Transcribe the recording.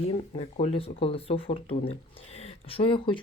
Колесо фортуни. Що я хочу